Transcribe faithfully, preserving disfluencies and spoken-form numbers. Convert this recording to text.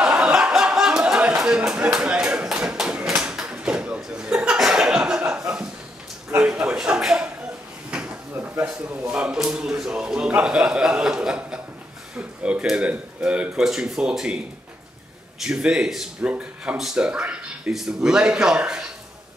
Question, respect. Great question. The best of the lot. Bamboozled us all. Well done. Well done. Okay then, uh, question fourteen. Gervase Brook Hamster is the winner. Laycock.